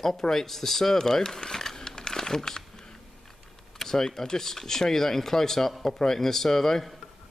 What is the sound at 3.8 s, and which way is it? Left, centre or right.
Speech, centre.